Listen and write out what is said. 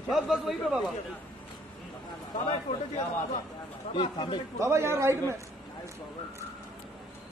बस बस वहीं पे बाबा। बाबा एक फोटो चाहिए बाबा। बाबा यहाँ राइट में।